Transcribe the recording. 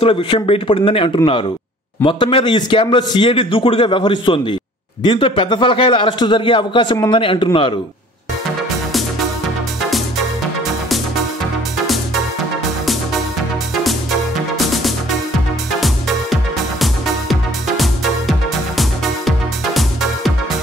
విషయం బయటపడిందని అంటున్నారు. మొత్తం మీద ఈ స్కామ్లో సిఐడి దూకుడుగా వ్యవహరిస్తోంది. దీంతో పెద్ద తలకాయల అరెస్టు జరిగే అవకాశం ఉందని అంటున్నారు.